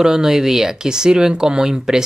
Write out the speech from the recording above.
Coronoidea, que sirven como impresión.